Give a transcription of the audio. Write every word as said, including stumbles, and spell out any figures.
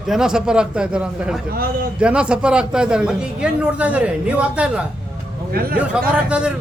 ಜನ ಸಫರ್ ಆಗ್ತಾ ಇದ್ದಾರೆ ಅಂತ ಹೇಳ್ತೀವಿ. ಜನ ಸಫರ್ ಆಗ್ತಾ ಇದ್ದಾರೆ. ಮತ್ತೆ ಈಗ ಏನು ನೋಡ್ತಾ ಇದ್ದಾರೆ? ನೀವು ಆಗ್ತಾ ಇಲ್ಲ, ನೀವು ಸಫರ್ ಆಗ್ತಾ ಇದ್ದೀರಿ.